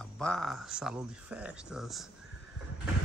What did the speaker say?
Bar, salão de festas.